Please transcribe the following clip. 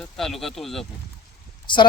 Taluka Tuljapur. Sir.